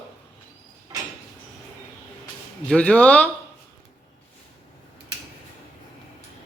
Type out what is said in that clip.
JoJo.